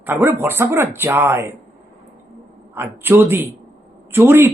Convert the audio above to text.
তারপরে ভরসা করা যায়। আর যদি চুরি